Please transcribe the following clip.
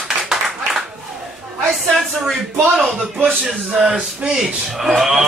I sense a rebuttal to Bush's speech.